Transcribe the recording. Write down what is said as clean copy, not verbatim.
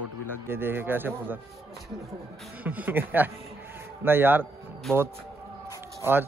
भी लग गए, देखे कैसे फुदा ना यार, बहुत आज।